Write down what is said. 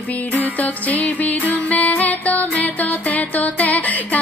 唇と唇、目と目と手と手。